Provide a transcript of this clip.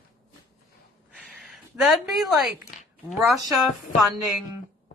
That'd be like Russia funding